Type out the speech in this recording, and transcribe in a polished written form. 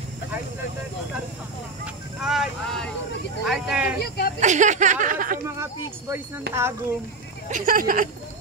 Ay, te. Shoutout sa mga Pix Boys ng Tagum.